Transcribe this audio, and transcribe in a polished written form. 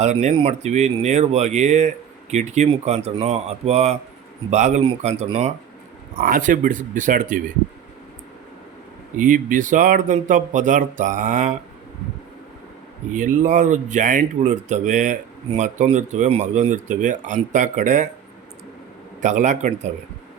ಅದನ್ನೇನು ಮಾಡ್ತೀವಿ, ನೇರವಾಗಿ ಕಿಟಕಿ ಮುಖಾಂತ್ರನೋ ಅಥವಾ ಬಾಗಿಲು ಮುಖಾಂತ್ರನೋ ಆಚೆ ಬಿಸಾಡ್ತೀವಿ. ಈ ಬಿಸಾಡಿದಂಥ ಪದಾರ್ಥ ಎಲ್ಲಾದರೂ ಜಾಯಿಂಟ್ಗಳಿರ್ತವೆ, ಮತ್ತೊಂದು ಇರ್ತವೆ, ಮಗದೊಂದು ಇರ್ತವೆ, ಅಂಥ ಕಡೆ ತಗಲಾಕಂತವೆ.